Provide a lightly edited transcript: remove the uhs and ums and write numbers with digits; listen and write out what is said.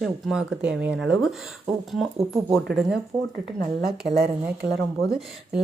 உப்புமாவுக்கு தேவையான அளவு உப்பு போட்டுடுங்க. போட்டுட்டு நல்லா கிளறுங்க. கிளறும் போது.